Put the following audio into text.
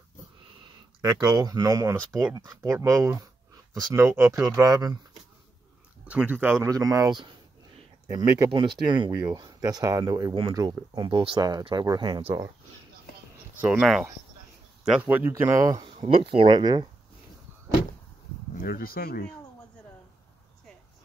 Eco, normal, and a sport mode for snow, uphill driving. 22,000 original miles. And makeup on the steering wheel. That's how I know a woman drove it, on both sides, right where her hands are. So now, that's what you can look for right there. And there's your sunroof. Email or was it a text?